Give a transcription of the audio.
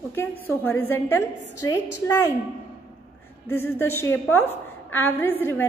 Okay, so horizontal straight line. This is the shape of average.